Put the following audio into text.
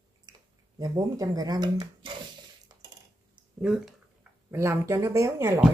Và 400 g nước. Mình làm cho nó béo nha, loại.